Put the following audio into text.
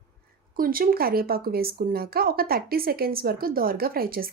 కొంచెం కరివేపాకు వేసుకున్నాక ఒక 30 సెకండ్స్ వరకు దోరగా ఫ్రై చేసుకోవాలి.